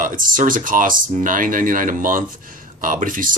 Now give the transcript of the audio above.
It's a service that costs $9.99 a month, but if you